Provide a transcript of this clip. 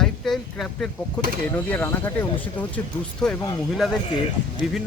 Lifestyle ক্রাফটের পক্ষ থেকে নদিয়ার রানাঘাটে অনুষ্ঠিত হচ্ছে দুস্থ এবং মহিলাদেরকে বিভিন্ন।